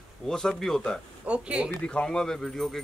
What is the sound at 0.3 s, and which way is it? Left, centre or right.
Speech, centre.